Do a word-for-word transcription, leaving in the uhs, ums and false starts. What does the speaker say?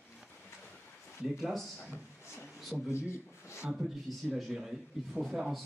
Les classes sont devenues un peu difficiles à gérer. Il faut faire en sorte